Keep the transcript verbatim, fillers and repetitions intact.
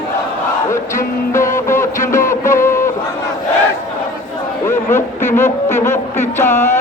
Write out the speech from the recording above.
ও জিন্দাবাদ, জিন্দাবাদ। ও মুক্তি, মুক্তি, মুক্তি চাই।